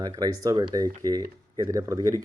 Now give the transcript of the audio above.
ക്രൈസ്തവ വേട്ടയ്ക്ക് എതിരെ പ്രതികരിക്കും.